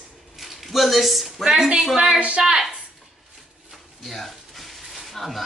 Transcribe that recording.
Willis, where you First thing from? first, shots. Yeah. I'm not.